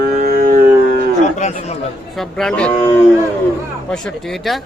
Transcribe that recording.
সব ব্র্যান্ডের মাল ভাই। সব ব্র্যান্ডের। 65। এটা?